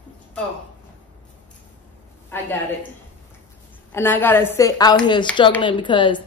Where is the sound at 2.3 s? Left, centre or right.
Centre.